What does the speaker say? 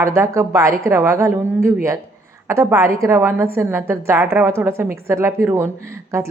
अर्धा कप बारीक रवा घालून घेऊयात. आता बारीक रवा नसेल ना तर जाड रवा थोडासा मिक्सरला फिरवून घातला.